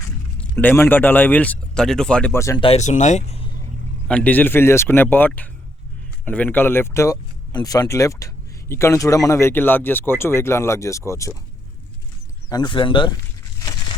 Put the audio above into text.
Diamond cut alloy wheels, 30 to 40% tyres ఉన్నాయి. And diesel fill చేసుకునే part and వెనకాల left and front left. ఇక్కడ నుంచి కూడా మనం వెహికల్ లాక్ చేసుకోవచ్చు, వెహికల్ అన్లాక్ చేసుకోవచ్చు. And Splendor.